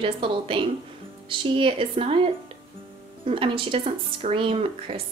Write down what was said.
Little thing. She is not, I mean, she doesn't scream